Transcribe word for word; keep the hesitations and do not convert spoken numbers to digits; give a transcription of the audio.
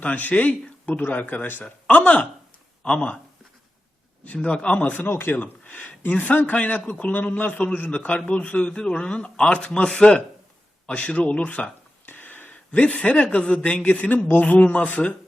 Şey budur arkadaşlar. Ama ama şimdi bak amasını okuyalım. İnsan kaynaklı kullanımlar sonucunda karbondioksit oranının artması aşırı olursa ve sera gazı dengesinin bozulması.